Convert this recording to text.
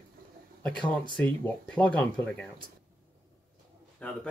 I can't see what plug I'm pulling out. Now the